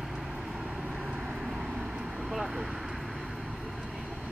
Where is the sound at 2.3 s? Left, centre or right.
Centre.